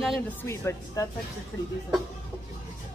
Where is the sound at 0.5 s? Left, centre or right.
Centre.